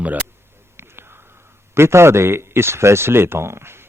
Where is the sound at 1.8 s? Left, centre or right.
Right.